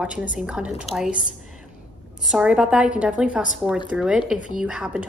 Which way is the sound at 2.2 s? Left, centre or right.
Centre.